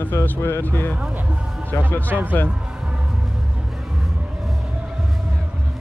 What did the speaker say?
The first word here. Oh, yeah. Chocolate something.